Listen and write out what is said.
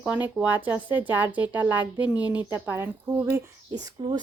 অনেক ওয়াচ আছে, যার যেটা লাগবে নিয়ে নিতে পারেন। খুবই এক্সক্লুসিভ।